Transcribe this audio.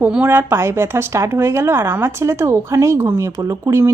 কোমর আর পায়ে ব্যথা স্টার্ট হয়ে গেল। আর আমার ছেলে তো ওখানেই ঘুমিয়ে পড়লো। 20 মিনিট।